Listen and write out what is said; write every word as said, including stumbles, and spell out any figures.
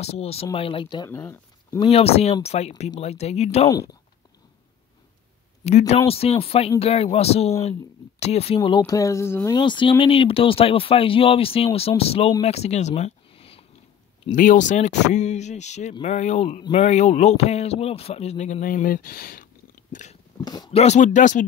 Russell or somebody like that, man. When you ever see him fighting people like that, you don't. You don't see him fighting Gary Russell and Teofimo Lopez. And you don't see him any of those type of fights. You always see him with some slow Mexicans, man. Leo Santa Cruz and shit. Mario, Mario Lopez, whatever the fuck this nigga name is. That's what, that's what.